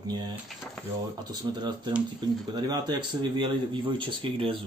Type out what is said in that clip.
Hodně, jo, a to jsme teda jenom ty první. Tady máte, jak se vyvíjeli vývoj českých dojezdů.